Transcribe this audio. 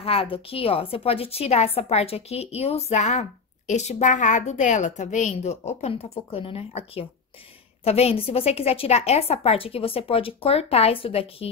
Barrado aqui, ó, você pode tirar essa parte aqui e usar este barrado dela, tá vendo? Opa, não tá focando, né? Aqui, ó. Tá vendo? Se você quiser tirar essa parte aqui, você pode cortar isso daqui.